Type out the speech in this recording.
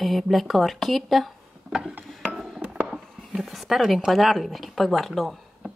Black Orchid. Spero di inquadrarli perché poi guardo.